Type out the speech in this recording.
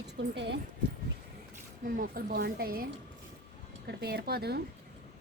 ఇచ్చుకుంటే మన మొక్కలు బాగుంటాయి. ఇక్కడ పేరుపోదు.